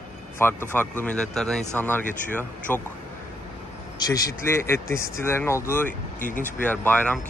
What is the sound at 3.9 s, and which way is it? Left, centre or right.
Speech, centre.